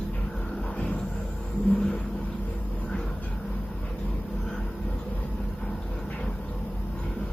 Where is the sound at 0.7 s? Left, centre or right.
Left.